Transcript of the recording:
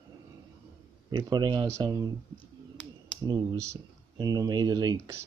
Reporting on some news in the major leagues.